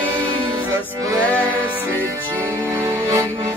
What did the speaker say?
Jesus, blessed Jesus.